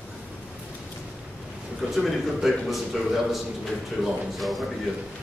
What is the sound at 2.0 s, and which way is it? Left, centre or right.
A man's voice, centre.